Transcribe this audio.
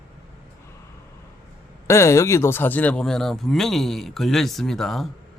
네, 여기도 사진에 보면은 분명히 걸려 있습니다.